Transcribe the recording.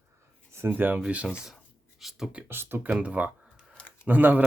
Cynthia Ambitions Sztuken 2. No naprawdę.